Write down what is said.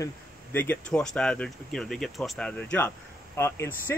They get tossed out of their, you know, they get tossed out of their job. In